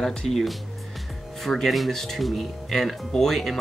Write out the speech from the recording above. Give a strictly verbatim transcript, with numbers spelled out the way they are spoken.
Out to you for getting this to me, and boy am